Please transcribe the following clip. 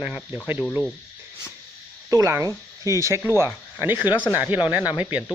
นะครับ เดี๋ยวค่อยดูรูป ตู้หลังที่เช็ครั่ว อันนี้คือลักษณะที่เราแนะนำให้เปลี่ยนตู้